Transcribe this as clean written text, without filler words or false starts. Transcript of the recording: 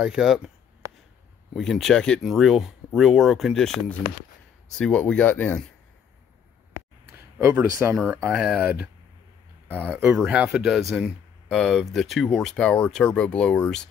Up. We can check it in real world conditions and see what we got in. Over the summer, I had over half a dozen of the 2 horsepower Turboblower.